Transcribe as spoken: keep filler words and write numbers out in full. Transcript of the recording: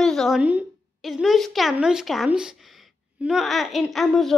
Amazon is no scam, no scams. Not in Amazon.